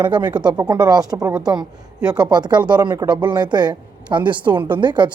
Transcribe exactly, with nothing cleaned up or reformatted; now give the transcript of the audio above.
కనుక మీకు తప్పకుండా రాష్ట్ర ప్రభుత్వం ఈ యొక్క పథకాల ద్వారా మీకు డబ్బులను అయితే అందిస్తూ ఉంటుంది. ఖచ్చితంగా.